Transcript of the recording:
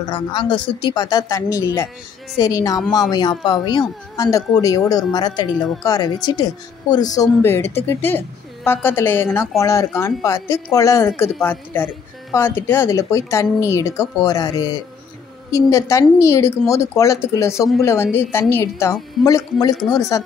சொல்கிறாங்க. அங்கே சுற்றி பார்த்தா தண்ணி இல்லை. சரி, நான் அம்மாவையும் அப்பாவையும் அந்த கூடையோடு ஒரு மரத்தடியில் உட்கார வச்சுட்டு ஒரு சொம்பு எடுத்துக்கிட்டு பக்கத்தில் எங்கன்னா குளம் இருக்கான்னு பார்த்து குளம் இருக்குது பார்த்துட்டாரு. பார்த்துட்டு அதில் போய் தண்ணி எடுக்க போகிறாரு. இந்த தண்ணி எடுக்கும்போது குளத்துக்குள்ளே சொம்பில் வந்து தண்ணி எடுத்தால் முழுக்கு முழுக்குன்னு ஒரு சத்தம்.